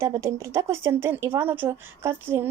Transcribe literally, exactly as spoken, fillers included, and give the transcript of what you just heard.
Проте Костянтин Івановичу.